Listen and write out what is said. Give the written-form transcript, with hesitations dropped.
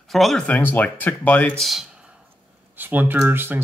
For other things like tick bites, splinters, things